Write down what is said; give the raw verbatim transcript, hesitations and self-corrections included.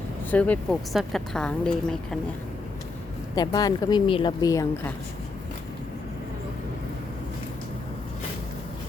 ซื้อไปปลูกสักกระถางดีไหมคะเนี่ย แต่บ้านก็ไม่มีระเบียงค่ะ